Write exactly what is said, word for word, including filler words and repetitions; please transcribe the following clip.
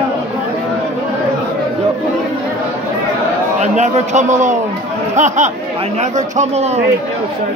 I never come alone. I never come alone.